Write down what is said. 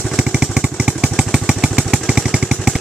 (no speech)